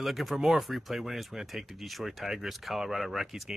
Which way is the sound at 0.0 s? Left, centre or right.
Centre.